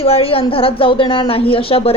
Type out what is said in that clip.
दिवाळी अंधारात जाऊ देणार नाही अशा बऱ्याच.